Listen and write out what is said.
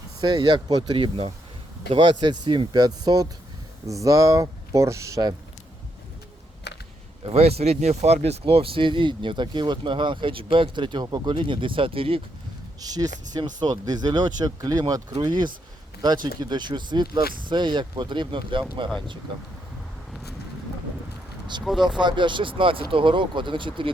Все як потрібно. 27 500 за Porsche. Весь в рідній фарбі, скло всі рідні. Такий от Меган хетчбек третього покоління, 10 рік, 6700 дизельочок, клімат, круїз, датчики дощу, світла, все як потрібно для меганчика. Шкода Фабія 16-го року, 1,4.